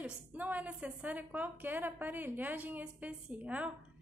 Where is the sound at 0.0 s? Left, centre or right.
Right.